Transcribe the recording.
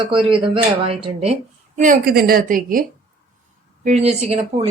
ഒക്കെ ഒരുവിധം വേവായിട്ടുണ്ട്. ഇനി നമുക്ക് ഇതിന്റെ അകത്തേക്ക് പിഴിഞ്ഞ് വെച്ചിരിക്കുന്ന പുളി.